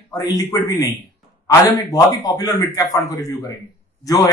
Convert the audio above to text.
और इलिक्विड भी नहीं है। आज हम एक बहुत ही popular mid cap fund को रिव्यू करेंगे जो